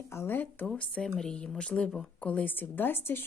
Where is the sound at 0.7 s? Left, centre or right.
Centre.